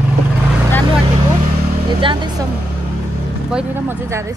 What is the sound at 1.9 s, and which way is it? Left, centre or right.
Speech, centre.